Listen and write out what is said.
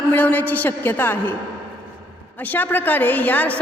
मिळवण्याची शक्यता आहे. अशा प्रकारे या.